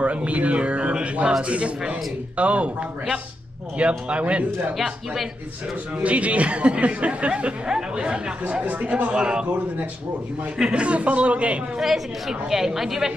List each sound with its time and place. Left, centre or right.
0.0 s speech: right
3.7 s speech: right
4.7 s speech: centre
6.0 s speech: right
10.7 s speech: right
11.8 s a woman's voice: centre